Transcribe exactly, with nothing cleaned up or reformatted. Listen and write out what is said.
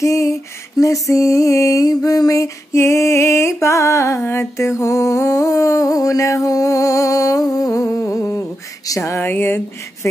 के नसीब में ये बात हो न हो, शायद।